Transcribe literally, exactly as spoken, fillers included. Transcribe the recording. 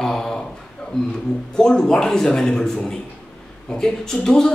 Uh, um, cold water is available for me. Okay, so those are